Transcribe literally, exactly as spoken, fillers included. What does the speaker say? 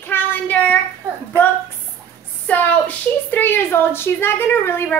Calendar, books. So she's three years old. She's not gonna really